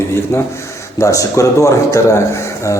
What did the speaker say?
Вікна. Далі коридор тире.